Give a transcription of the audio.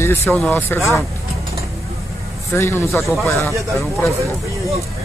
Esse é o nosso evento. Venham nos acompanhar, era um prazer.